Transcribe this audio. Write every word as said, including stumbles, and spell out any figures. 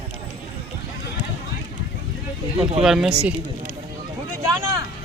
Goalkeeper Messi.